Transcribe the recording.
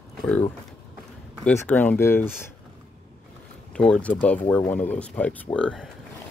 Where this ground is towards above where one of those pipes were.